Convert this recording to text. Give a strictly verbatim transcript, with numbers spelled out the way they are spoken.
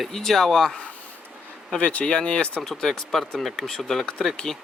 I działa. No wiecie, ja nie jestem tutaj ekspertem jakimś od elektryki.